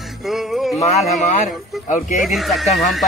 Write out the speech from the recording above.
माल हमार और के दिन चक्कर हम।